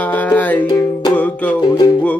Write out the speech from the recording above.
You will go, you will.